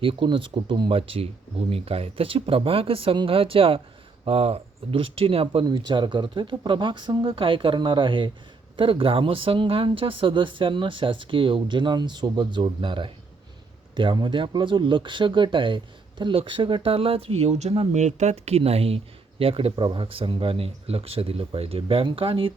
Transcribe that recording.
एकूणच कुटुंबाची भूमिका आहे. तशी प्रभाग संघाच्या दृष्टीने आपण विचार करतोय, तर प्रभाग संघ काय करणार आहे, तर ग्रामसंघांच्या सदस्यांना शासकीय योजनांसोबत जोडणार आहे. त्यामध्ये आपला जो लक्ष्यगट आहे, त्या लक्ष्यगटाला योजना मिळतात की नाही याकडे प्रभाग संघाने लक्ष दिलं पाहिजे. बँका आणि